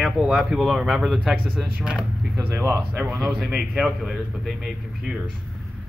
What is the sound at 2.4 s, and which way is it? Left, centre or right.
Speech, right.